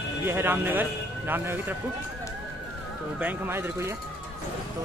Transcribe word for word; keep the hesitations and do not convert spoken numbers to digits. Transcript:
ये है रामनगर, रामनगर की तरफ को। तो बैंक हमारे इधर को ही है। तो।